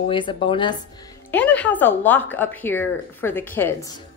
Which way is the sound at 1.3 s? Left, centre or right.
Centre.